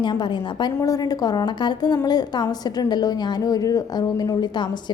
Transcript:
ഞാൻ പറയുന്നത്. അപ്പോൾ അനുമോൾ പറയുന്നുണ്ട്, കൊറോണ കാലത്ത് നമ്മൾ താമസിച്ചിട്ടുണ്ടല്ലോ, ഞാനും ഒരു റൂമിനുള്ളിൽ താമസിച്ചിട്ടുണ്ട്.